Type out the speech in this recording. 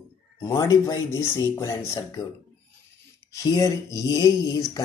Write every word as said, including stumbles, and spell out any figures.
Modify this equivalent circuit. Here A is